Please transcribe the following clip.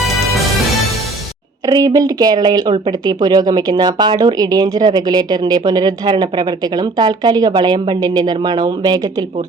Rebuild കേരളയിൽ ഉൾപ്പെടുത്തി പുരോഗമിക്കുന്ന പാടൂർ ഇടിയഞ്ചിറ റെഗുലേറ്ററിന്റെ പുനരുദ്ധാരണ പ്രവൃത്തികളും താൽക്കാലിക വളയം ബണ്ടിന്റെ നിർമ്മാണവും വേഗത്തിൽ.